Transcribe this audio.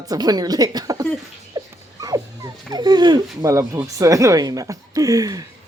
बनवलंय का? मला भूक सहन होईना.